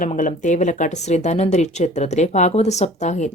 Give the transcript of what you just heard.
മംഗലം തേവലക്കാട്ട് ശ്രീ ധന്വന്തരി ക്ഷേത്രത്തിലെ ഭാഗവത സപ്താഹ.